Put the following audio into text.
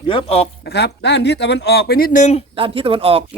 เยื้อออกนะครับ ด้านทิศตะวันออกไปนิดนึง ด้านทิศตะวันออก